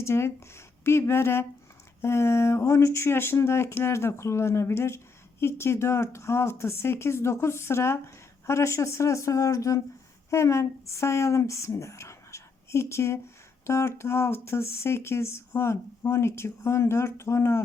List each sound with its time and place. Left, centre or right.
0.0 s speech: left